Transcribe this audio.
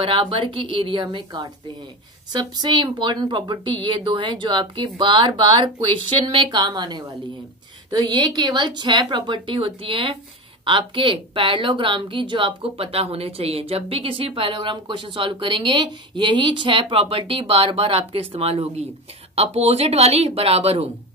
बराबर के एरिया में काटते हैं। सबसे इंपॉर्टेंट प्रॉपर्टी ये दो हैं जो आपके बार बार क्वेश्चन में काम आने वाली हैं। तो ये केवल 6 प्रॉपर्टी होती हैं आपके पैरेललोग्राम की जो आपको पता होने चाहिए। जब भी किसी parallelogram question solve करेंगे यही 6 प्रॉपर्टी बार बार आपके इस्तेमाल होगी। अपोजिट वाली बराबर हो।